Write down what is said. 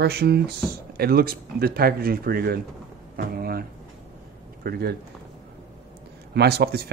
Impressions. It looks, this packaging is pretty good. I don't gonna lie. It's pretty good. I might swap this.